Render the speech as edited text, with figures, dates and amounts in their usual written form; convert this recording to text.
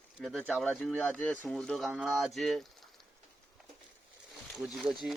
এতে চাবড়া চিংড়ি আছে, সমুদ্র কাঁকড়া আছে, কচি কচি।